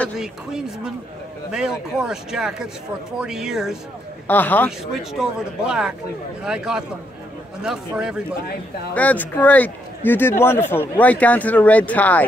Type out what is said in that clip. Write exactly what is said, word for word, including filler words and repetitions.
The Queensman male chorus jackets for forty years. Uh-huh. We switched over to black, and I got them enough for everybody. That's great. You did wonderful. Right down to the red tie.